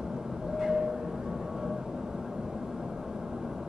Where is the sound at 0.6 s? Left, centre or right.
Centre.